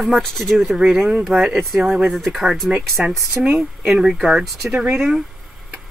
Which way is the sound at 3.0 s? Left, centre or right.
Right.